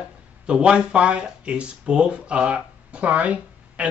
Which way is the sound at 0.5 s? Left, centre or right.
Centre.